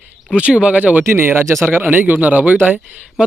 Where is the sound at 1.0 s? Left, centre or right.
Right.